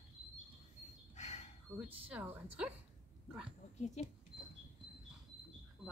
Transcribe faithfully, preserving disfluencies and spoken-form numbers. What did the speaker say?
Goed zo. En terug. Kom maar, nog een keertje.